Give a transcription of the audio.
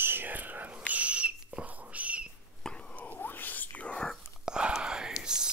Cierra los ojos. Close your eyes.